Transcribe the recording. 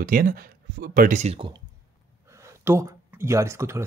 होती है ना पर्टिसिस को। तो यार इसको थोड़ा।